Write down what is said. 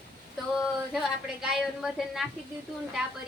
તો જો આપણે ગાયોને બધે નાખી દીધું ને ટાબર.